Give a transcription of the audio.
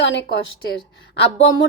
অনেক কষ্টের। আব্বু আম্মুর।